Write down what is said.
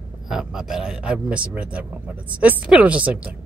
My bad, I misread that wrong, but it's pretty much the same thing.